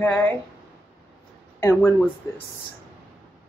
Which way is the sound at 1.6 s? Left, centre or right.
Centre.